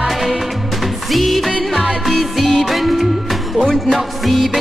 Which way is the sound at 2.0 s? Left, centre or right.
Centre.